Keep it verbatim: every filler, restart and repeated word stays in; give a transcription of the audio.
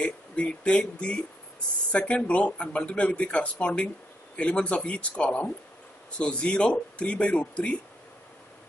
We take the second row and multiply with the corresponding elements of each column. So zero, three by root three,